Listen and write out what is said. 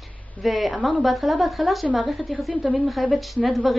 ואמרנו בהתחלה שמערכת יחסים תמיד מחייבת שני דברים.